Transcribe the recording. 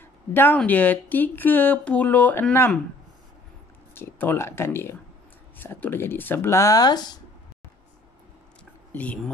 Down dia 36. Okey, tolakkan dia. 1 dah jadi 11. 5.